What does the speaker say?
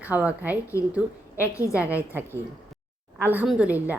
খাওয়া খাই, কিন্তু একই জায়গায় থাকি। আলহামদুলিল্লাহ।